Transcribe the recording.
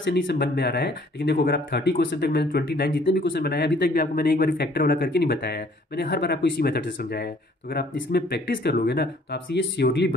से नहीं समझ में आ रहा है, लेकिन देखो अगर आप 30 क्वेश्चन तक मैंने 29 जितने भी क्वेश्चन बनाए अभी तक भी आपको मैंने एक बार फैक्टर वाला करके नहीं बताया है, मैंने हर बार आपको इसी मेथड से समझाया है। तो अगर आप इसमें प्रैक्टिस कर लोगे ना तो आपसे ये श्योरली।